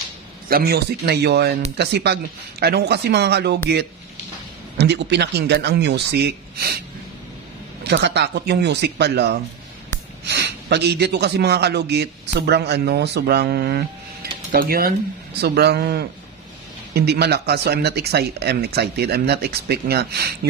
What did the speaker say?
Sa music na yon. Kasi pag, ano ko kasi mga kalugit, hindi ko pinakinggan ang music. Kakatakot yung music pala. Pag edit ko kasi mga kalugit, sobrang ano, sobrang, tawag yun, sobrang hindi malakas. So I'm not excited. I'm excited. I'm not expect nga.